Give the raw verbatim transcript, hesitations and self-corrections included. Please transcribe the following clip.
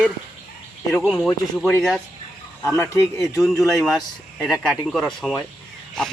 এরকম হয়েছে সুপারি গাছ। আমরা ঠিক এই জুন জুলাই মাস এটা কাটিং করার সময়।